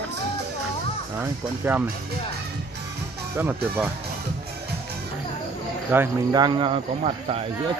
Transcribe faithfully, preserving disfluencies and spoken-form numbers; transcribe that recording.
Đấy, quán kem này rất là tuyệt vời. Đây, mình đang có mặt tại giữa.